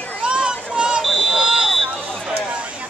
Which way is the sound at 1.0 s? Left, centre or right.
Centre.